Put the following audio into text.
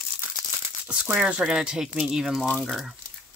Squares are going to take me even longer.